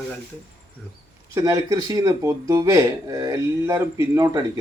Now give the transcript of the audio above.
കാലത്ത് ഉള്ളൂ. പക്ഷെ നെൽകൃഷിന്ന് പൊതുവെ എല്ലാവരും പിന്നോട്ടടിക്കും.